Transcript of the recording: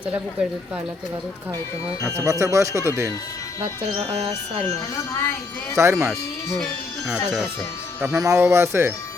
বাচ্চারা বুকের দুধ পায় না, তোলা দুধ খাওয়াইতে হয়। আচ্ছা, বাচ্চার বয়স কত দিন? বাচ্চার বয়স 4 মাস। 4 মাস। আচ্ছা আচ্ছা, তো আপনার মা বাবা আছে?